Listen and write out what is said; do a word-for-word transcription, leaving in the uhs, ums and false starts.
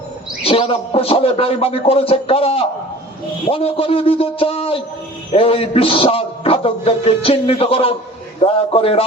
ছিয়ানব্বই সালে বেইমানি করেছে কারা, মনে করিয়ে দিতে চাই, এই বিশ্বাসঘাতকদেরকে চিহ্নিত করুন দয়া করে।